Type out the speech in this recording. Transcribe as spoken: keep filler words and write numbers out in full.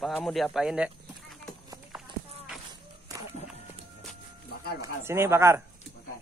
Kamu diapain, Dek? Bakar, bakar. Sini bakar. Bakar.